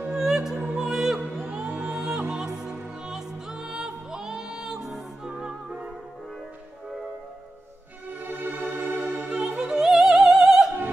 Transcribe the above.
Твой голос раздавался. Давно.